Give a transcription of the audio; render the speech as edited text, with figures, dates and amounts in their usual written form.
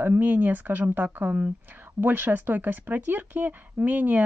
Менее, скажем так, большая стойкость протирки, менее